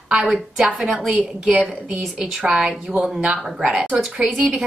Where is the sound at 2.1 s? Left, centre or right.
Centre.